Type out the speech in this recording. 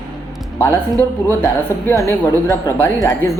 બાલાસિનોર પૂર્વ ધારાસભ્ય અને વડોદરા પ્રભારી રાજેશ.